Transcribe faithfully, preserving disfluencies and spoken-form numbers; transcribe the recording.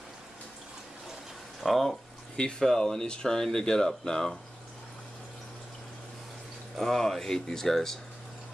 Oh, he fell and he's trying to get up now. Oh, I hate these guys.